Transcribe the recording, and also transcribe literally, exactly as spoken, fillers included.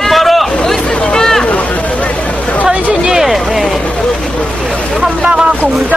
천신일, 네. 한방화 공정.